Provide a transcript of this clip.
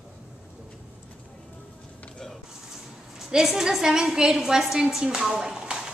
This is the 7th grade Western team hallway.